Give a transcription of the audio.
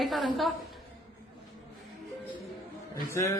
कारण का? यांचे.